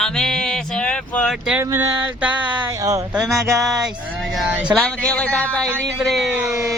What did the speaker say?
Kami sa airport terminal tay. Oh, tara na guys. Tara na guys. Salamat kayo kay tatay, libre.